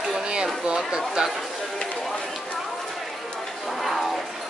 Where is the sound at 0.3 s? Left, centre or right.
Right.